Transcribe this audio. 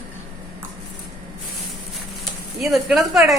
ഈ നിക്കണത് പാടെ.